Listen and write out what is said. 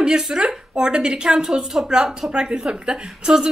Bir sürü orada biriken tozu toprak değil tabii ki de. Tozu.